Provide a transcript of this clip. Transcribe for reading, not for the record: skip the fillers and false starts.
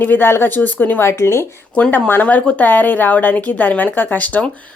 విధాలుగా చూసుకుని వాటిని కుండ మన వరకు తయారై రావడానికి దాని వెనక కష్టం.